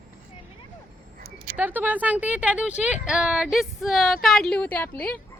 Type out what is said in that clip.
तर तुम्हाला सांगते, त्या दिवशी डिस काढली होती आपली.